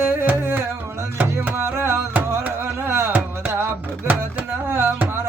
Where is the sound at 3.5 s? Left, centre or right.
Right.